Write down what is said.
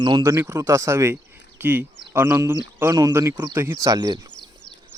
नोंदणीकृत असावे की अनोंदणीकृतही चालेल?